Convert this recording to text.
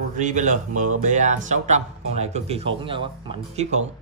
JBL MBA 600, con này cực kỳ khủng nha các bác, mạnh khiếp khủng.